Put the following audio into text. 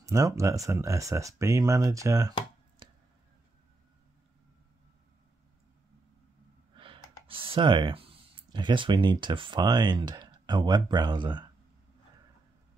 Nope, that's an SSB manager. So I guess we need to find a web browser.